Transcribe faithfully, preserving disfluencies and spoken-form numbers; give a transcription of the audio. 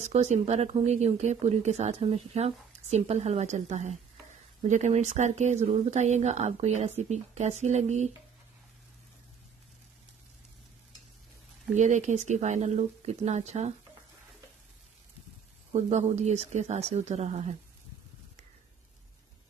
इसको सिंपल रखूँगी क्योंकि पूरी के साथ हमेशा सिंपल हलवा चलता है। मुझे कमेंट्स करके ज़रूर बताइएगा आपको ये रेसिपी कैसी लगी। ये देखें इसकी फाइनल लुक कितना अच्छा खुद ब खुद ये इसके साथ से उतर रहा है।